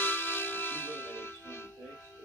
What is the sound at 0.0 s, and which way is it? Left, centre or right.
Music, left.